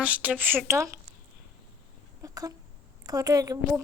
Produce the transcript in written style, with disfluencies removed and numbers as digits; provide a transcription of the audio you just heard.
Açtım şuradan. Bakın. Gördüğünüz gibi bu.